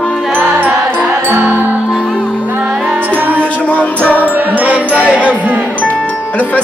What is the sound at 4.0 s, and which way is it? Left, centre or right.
Music, left.